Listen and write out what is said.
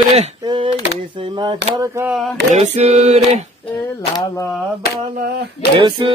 रे। ए यसैमा खर्क देउसुरे। ए लाला बाला। देउसु।